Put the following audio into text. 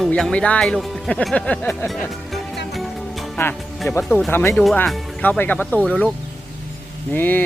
นูยังไม่ได้ลูก อ่ะเดี๋ยวประตูทำให้ดูอ่ะ เข้าไปกับประตูแล้วลูก นี่